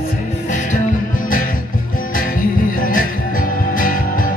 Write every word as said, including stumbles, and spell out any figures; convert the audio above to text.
System ही है क्या?